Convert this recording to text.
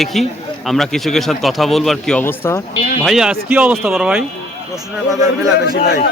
দেখি আমরা কৃষকের সাথে কথা বলবো আর কি অবস্থা। ভাই, আজ কি অবস্থা বড় ভাই? রসুনের বাজার মেলা বেশি ভাই।